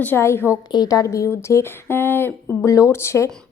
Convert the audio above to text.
যাই হোক, এটার বিরুদ্ধে লড়ছে।